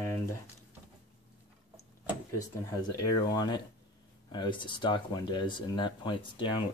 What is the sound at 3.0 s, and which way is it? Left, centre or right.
Speech, centre.